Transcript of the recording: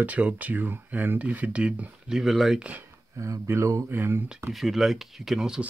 That helped you, and if it did, leave a like below, and if you'd like, you can also